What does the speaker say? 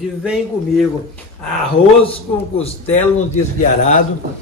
Vem comigo, arroz com costela no disco de arado.